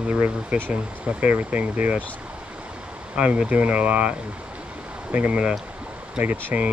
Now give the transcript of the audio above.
The river fishing. It's my favorite thing to do. I haven't been doing it a lot, and I think I'm gonna make a change.